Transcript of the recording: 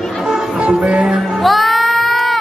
Satu band. Wow.